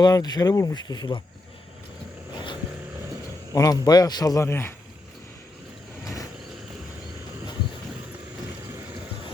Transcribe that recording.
Dışarı vurmuştu sular. Anam bayağı sallanıyor.